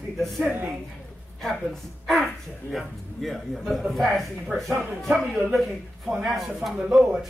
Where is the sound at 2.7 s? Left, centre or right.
Centre.